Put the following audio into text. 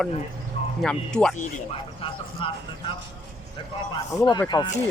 ยำจวด 4 เหรียญ เอาก็มาไปเขาฟรี